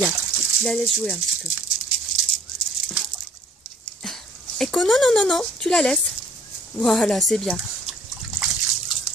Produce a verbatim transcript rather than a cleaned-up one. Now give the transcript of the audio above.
Bien, tu la laisses jouer un petit peu. Echo, non, non, non, non, tu la laisses. Voilà, c'est bien.